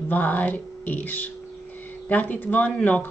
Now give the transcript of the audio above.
Vár is. Tehát itt vannak